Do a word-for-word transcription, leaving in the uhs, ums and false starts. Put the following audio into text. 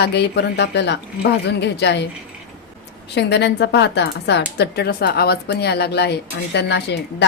येईपर्यंत आपल्याला भाजून घ्यायचे आहे. शेंगदाण्यांचा पाहता असा चटचट असा आवाज पण यायला लागला आहे आणि त्यांना असे.